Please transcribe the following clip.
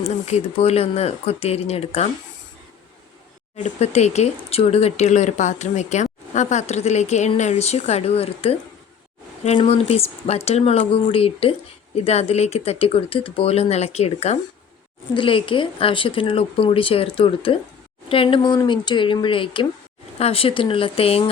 നമുക്ക് ഇതുപോലെ ഒന്ന് കൊത്തിയരിഞ്ഞെടുക്കാം. അടുപ്പത്തേക്ക് ചൂട് കട്ടിയുള്ള ഒരു പാത്രം വെക്കാം. ആ പാത്രത്തിലേക്ക് എണ്ണ ഒഴിച്ച് കടുക് വറുത്ത് 2-3 പീസ് വറ്റൽ മുളകും കൂടി ഇട്ട് ഇത് അതിലേക്ക് തട്ടിക്കൊടുത്ത് ഇതുപോലെ ഒന്ന് ഇളക്കിയെടുക്കാം. ഇതിലേക്ക് ആവശ്യത്തിനുള്ള ഉപ്പും കൂടി ചേർത്ത് കൊടുത്ത് 2-3 മിനിറ്റ് കഴിയുമ്പോഴേക്കും ആവശ്യത്തിനുള്ള തേങ്ങ.